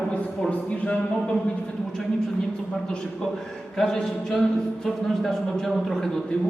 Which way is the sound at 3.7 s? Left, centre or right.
Centre.